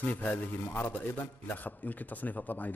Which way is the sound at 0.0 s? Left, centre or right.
Left.